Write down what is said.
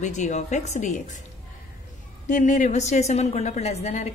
B g of x dx. దీన్ని reverse చేసామనుకోండి, అప్పుడు less than are.